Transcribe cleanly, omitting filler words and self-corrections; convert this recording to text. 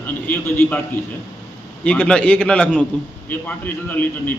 અને એક હજી બાકી છે. એ કેટલા લાખનું હતું? એ 35,000 લીટરની.